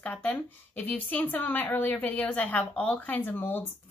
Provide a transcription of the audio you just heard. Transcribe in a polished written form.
Got them. If you've seen some of my earlier videos, I have all kinds of molds.